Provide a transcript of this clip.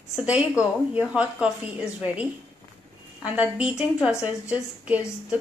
So there you go, your hot coffee is ready. And that beating process just gives the